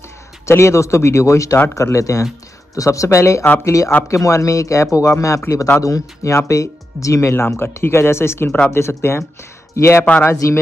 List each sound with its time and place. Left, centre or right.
0.5 s speech: left
8.5 s speech: centre
8.7 s speech: left